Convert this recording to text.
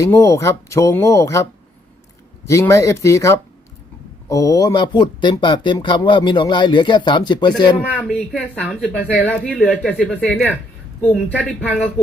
โง่ครับ โชว์โง่ครับ จริงไหม FC ครับ โอ้มาพูดเต็มปากเต็มคำว่ามินอ่องหล่ายเหลือแค่ 30% พม่ามีแค่ 30%แล้วที่เหลือ 70%เนี่ย กลุ่มชาติพันธุ์กับกลุ่ม